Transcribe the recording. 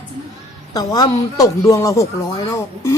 แต่ว่ามันตกดวงเรา600แล้ว